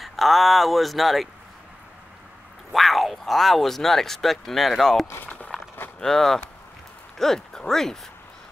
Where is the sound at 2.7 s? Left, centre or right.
Centre.